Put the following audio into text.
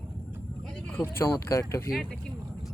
খুব চমৎকার একটা ভিউ।